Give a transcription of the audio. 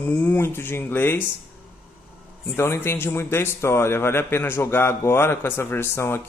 Muito de inglês, então não entendi muito da história. Vale a pena jogar agora com essa versão aqui.